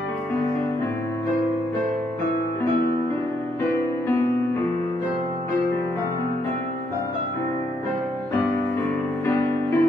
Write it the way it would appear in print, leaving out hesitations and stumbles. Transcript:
(no speech)